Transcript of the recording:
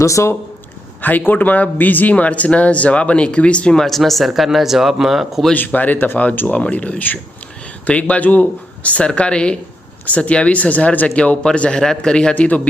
દોસ્તો, હાઈકોર્ટમાં 2જી માર્ચના જવાબ અને 21મી માર્ચના સરકારના જવાબમાં ખૂબ જ ભારે તફાવત જોવા મળી રહ્યો છે. તો એક બાજુ સરકારે 27,000 જગ્યાઓ પર જાહેરાત કરી હતી, તો.